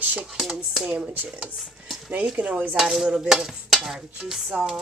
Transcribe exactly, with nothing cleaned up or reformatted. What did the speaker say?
Chicken sandwiches. Now you can always add a little bit of barbecue sauce.